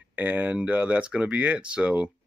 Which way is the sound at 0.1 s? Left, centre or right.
Right.